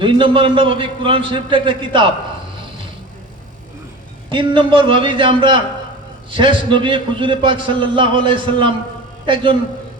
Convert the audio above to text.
2 নম্বর আমরা ভাবি কোরআন শরীফটা একটা কিতাব। 3 নম্বর ভাবি যে আমরা শেষ নবী হুজুরে পাক সাল্লাল্লাহু আলাইহি সাল্লাম একজন।